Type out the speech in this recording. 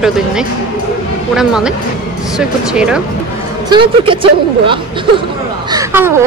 그래도 있네. 오랜만에. Sweet potato. 트러플 케첩은 뭐야? 한번.